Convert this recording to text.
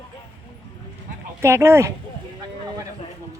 แจกเลย